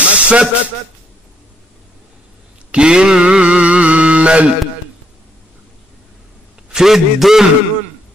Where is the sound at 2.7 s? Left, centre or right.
Centre.